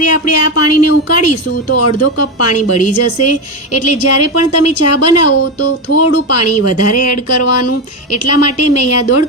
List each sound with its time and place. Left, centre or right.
0.0 s a woman's voice: left